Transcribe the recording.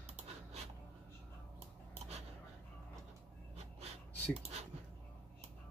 See.